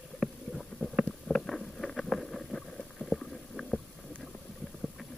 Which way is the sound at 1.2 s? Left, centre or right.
Centre.